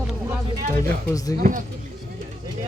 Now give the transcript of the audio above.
Tiger pose দেখি।